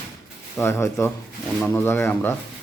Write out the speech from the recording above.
তাই হয়তো অন্যান্য জায়গায় আমরা।